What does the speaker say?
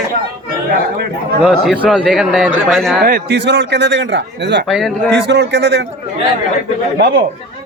తీసుకున్న వాళ్ళు దిగండి పైన. తీసుకున్న వాళ్ళు కింద దిగండి రా. నిజమే. పైన ఎందుకు? తీసుకున్న వాళ్ళు కింద దిగండి బాబు.